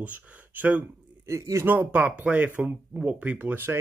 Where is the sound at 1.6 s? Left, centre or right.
Right.